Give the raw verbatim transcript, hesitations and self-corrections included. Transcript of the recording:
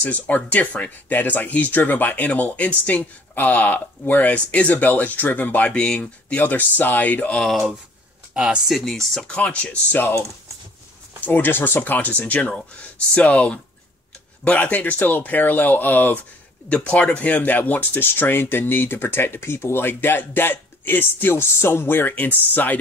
Are different. That is like he's driven by animal instinct, uh, whereas Isabel is driven by being the other side of uh, Sydney's subconscious. So, or just her subconscious in general. So, but I think there's still a parallel of the part of him that wants the strength and need to protect the people, like that, that is still somewhere inside.